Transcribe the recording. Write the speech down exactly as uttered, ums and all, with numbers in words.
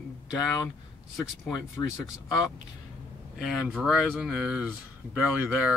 down, six point three six up, and Verizon is barely there.